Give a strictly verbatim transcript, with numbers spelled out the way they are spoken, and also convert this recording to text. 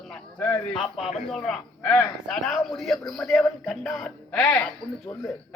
சரி. அப்ப அவன் சொல்றான், சடாமுடிய பிரம்மதேவன் கண்டான் அப்படின்னு சொல்லு.